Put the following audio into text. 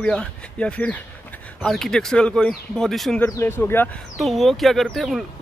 गया या फिर आर्किटेक्चरल कोई बहुत ही सुंदर प्लेस हो गया, तो वो क्या करते हैं,